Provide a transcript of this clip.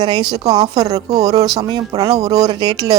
ரைஸுக்கும் offer இருக்கும். ஒரு ஒரு சமயம் போனாலும் ஒரு ஒரு ரேட்டில்.